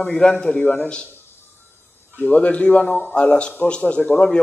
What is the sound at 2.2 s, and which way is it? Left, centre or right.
A man's voice, left.